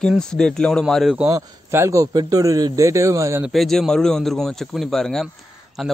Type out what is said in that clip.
Skins டேட்லாம் கூட மாறி இருக்கும். ஃபால்கோ பெட்டோட டேட்டே அந்த பேஜே மறுபடியும் வந்திருக்கும், செக் பண்ணி பாருங்கள். அந்த.